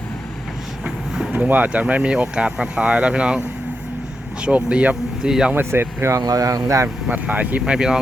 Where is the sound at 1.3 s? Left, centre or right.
Centre.